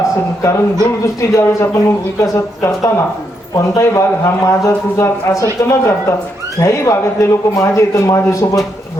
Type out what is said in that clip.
कारण दूरदृष्टी ज्यावेळेस आपण विकासात करताना कोणताही भाग हा माझा तुझा असं न करता ह्याही भागातले लोक माझे तर माझ्यासोबत.